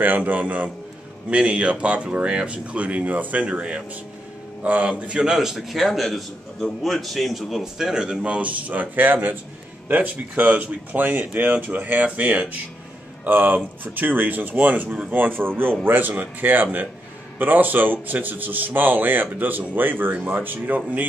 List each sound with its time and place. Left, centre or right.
0.0 s speech: right
5.2 s a man's voice: centre; by 15.1 s right
15.1 s a man's voice: right